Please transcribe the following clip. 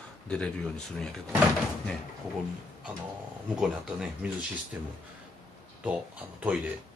出れるようにするんやけどね、ここに向こうにあったね、水システムとトイレ。